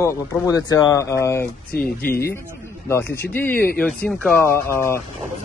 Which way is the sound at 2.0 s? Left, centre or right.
Left.